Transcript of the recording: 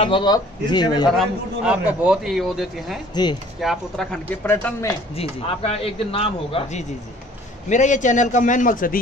बहुत बहुत जी भैया। और हम आपको बहुत ही वो देते हैं जी कि आप उत्तराखंड के पर्यटन में जी जी आपका एक दिन नाम होगा। जी जी जी। मेरा ये चैनल का मेन मकसद ही।